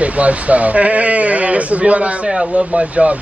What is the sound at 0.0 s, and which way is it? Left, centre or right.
A man's voice, right.